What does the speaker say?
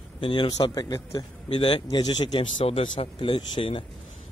Beni yarım saat bekletti. Bir de gece çekeyim size Odessa plaj şeyini.